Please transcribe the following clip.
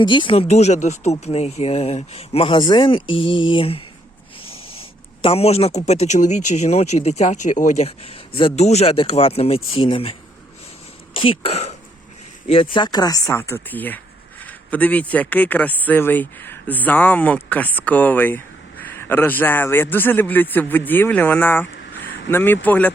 Дійсно дуже доступний магазин, і там можна купити чоловічий, жіночий, дитячий одяг за дуже адекватними цінами. Кік. І оця краса тут є. Подивіться, який красивий замок казковий, рожевий. Я дуже люблю цю будівлю. Вона, на мій погляд,